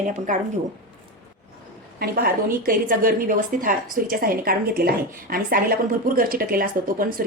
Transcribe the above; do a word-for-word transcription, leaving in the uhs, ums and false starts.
आपण काढून घेऊ. आणि पहा, दोन्ही कैरीचा गर मी व्यवस्थित हा सुरीच्या साहाय्याने काढून घेतलेला आहे आणि सालीला पण भरपूर गर चिटकलेला असतो, तो पण सुरी.